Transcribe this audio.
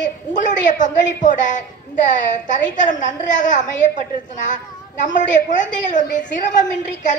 உங்களுடைய பங்களிப்போட இந்த தரைத்தளம் நன்றாக அமையப்பட்டிருச்சுன்னா நம்மளுடைய குழந்தைகள் வந்து சிரமமின்றி கல்வி.